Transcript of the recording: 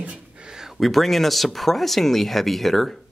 We bring in a surprisingly heavy hitter.